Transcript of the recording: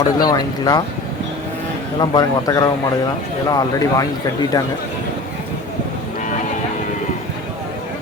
மாடுகளும் வாங்கிக்கலாம். இதெல்லாம் பாருங்கள், ஒத்தக்கரவை மாடு தான். இதெல்லாம் ஆல்ரெடி வாங்கி கட்டிட்டாங்க.